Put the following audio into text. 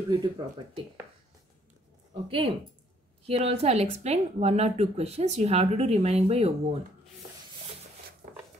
Distributive property. Okay, here also I will explain one or two questions. You have to do remaining by your own.